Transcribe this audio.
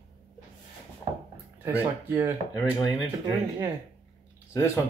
Tastes like, yeah. A regular energy drink. Yeah. So this one.